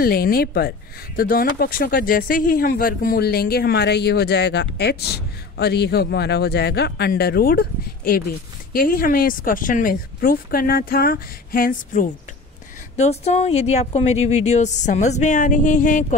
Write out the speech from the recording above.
लेने पर, तो दोनों पक्षों का जैसे ही हम वर्गमूल लेंगे हमारा ये हो जाएगा h और ये हमारा हो जाएगा under root AB। यही हमें इस क्वेश्चन में प्रूफ करना था, हेंस प्रूव्ड। दोस्तों यदि आपको मेरी वीडियो समझ में आ रही हैं,